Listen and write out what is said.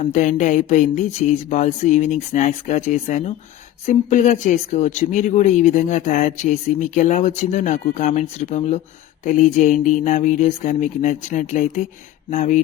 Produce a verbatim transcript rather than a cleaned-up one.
అంతే అండి, అయిపోయింది. Cheese balls evening స్నాక్స్గా చేశాను. సింపుల్గా చేసుకోవచ్చు. మీరు కూడా ఈ విధంగా తయారు చేసి మీకు ఎలా వచ్చిందో నాకు కామెంట్స్ రూపంలో తెలియజేయండి. నా వీడియోస్ కానీ మీకు నచ్చినట్లయితే నా వీడియో.